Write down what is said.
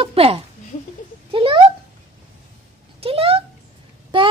Ba. Celuk. Celuk. Ba.